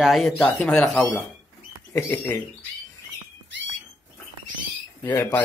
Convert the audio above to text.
Ahí está, encima de la jaula. Mira el padre.